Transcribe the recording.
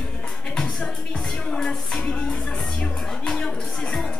Et pour seule mission, la civilisation ignore tous ces autres.